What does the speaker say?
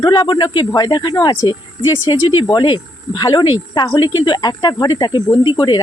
লাবণ্যকে ভয় দেখানো আছে যে সে যদি বলে ভালো নেই তাহলে কিন্তু একটা ঘরে তাকে বন্দি করে।